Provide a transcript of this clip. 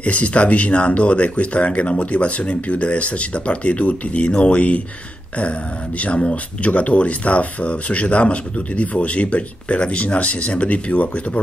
E si sta avvicinando, ed è questa anche una motivazione in più, deve esserci da parte di tutti, di noi, diciamo giocatori, staff, società, ma soprattutto i tifosi, per avvicinarsi sempre di più a questo.